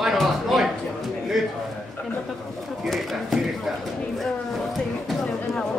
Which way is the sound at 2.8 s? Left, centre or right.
Centre.